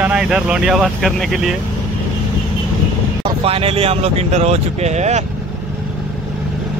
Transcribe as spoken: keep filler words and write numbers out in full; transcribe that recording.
जाना इधर लौंडियाबाज करने के लिए। और फाइनली हम लोग इंटर हो चुके हैं।